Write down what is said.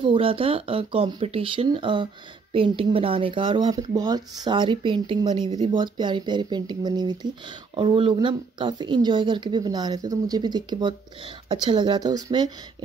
हो रहा था कंपटीशन पेंटिंग बनाने का, और वहाँ पे बहुत सारी पेंटिंग बनी हुई थी, बहुत प्यारी प्यारी पेंटिंग बनी हुई थी और वो लोग ना काफ़ी इंजॉय करके भी बना रहे थे, तो मुझे भी देख के बहुत अच्छा लग रहा था। उसमें।